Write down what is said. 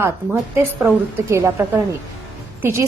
आत्महत्येस प्रवृत्त केल्याप्रकरणी तिची.